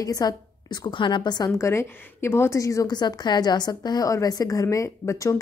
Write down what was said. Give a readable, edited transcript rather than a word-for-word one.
के साथ इसको खाना पसंद करें। ये बहुत सी चीज़ों के साथ खाया जा सकता है और वैसे घर में बच्चों।